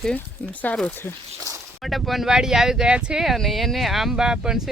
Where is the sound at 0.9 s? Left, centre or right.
Left.